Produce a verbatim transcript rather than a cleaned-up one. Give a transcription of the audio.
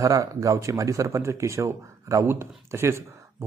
गावचे माजी सरपंच केशव राऊत तसेच.